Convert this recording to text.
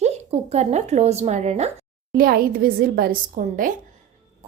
ಕುಕ್ಕರ್ನ close ಮಾಡೋಣ. ಇಲ್ಲಿ 5 whistle ಬರೆಸ್ಕೊಂಡೆ.